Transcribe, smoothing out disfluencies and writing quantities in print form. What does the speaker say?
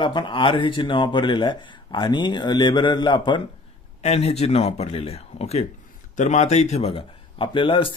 आपण आर हे चिन्ह वापरलेलं आहे आणि लेबररला आपण एन हे चिन्ह वापरलेलं आहे. ओके, तर मग आता इथे बघा, आपल्याला.